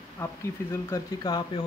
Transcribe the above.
आपकी फिजूल खर्ची कहाँ पे?